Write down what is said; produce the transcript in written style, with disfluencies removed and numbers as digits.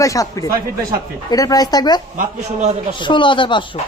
By 7 ফিটের। 6 feet by 7 fit. এটার price থাকবে মাত্র 16,500। 16,500।